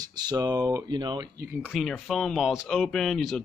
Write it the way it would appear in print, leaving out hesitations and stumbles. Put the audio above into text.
So, you know, you can clean your phone while it's open, use a